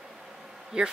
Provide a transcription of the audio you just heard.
Your